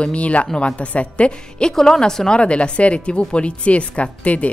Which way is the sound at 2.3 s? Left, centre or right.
Left.